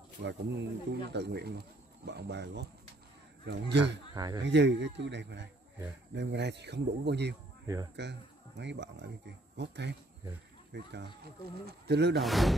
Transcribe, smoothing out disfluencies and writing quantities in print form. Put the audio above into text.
Và cũng chú tự nguyện luôn, bạn bà góp rồi ông dư, cái chú đem vào đây. Đem vào đây thì không đủ bao nhiêu. Cái mấy bạn ở bên kia góp thêm. Cái cho tới lúc đầu.